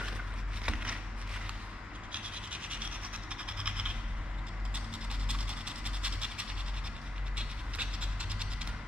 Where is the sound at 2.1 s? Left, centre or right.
Right.